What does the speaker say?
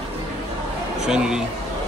Infinity.